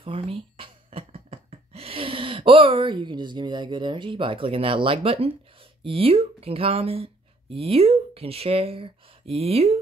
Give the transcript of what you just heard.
For me. Or you can just give me that good energy by clicking that like button. You can comment. You can share. You